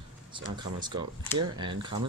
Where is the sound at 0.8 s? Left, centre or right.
Centre.